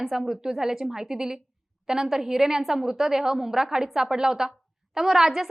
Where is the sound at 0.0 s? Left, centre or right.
Centre.